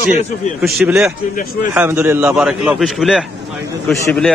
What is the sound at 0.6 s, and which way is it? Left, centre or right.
A man's voice, centre.